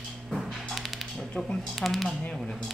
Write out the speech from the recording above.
조금 참만 해요, 그래도.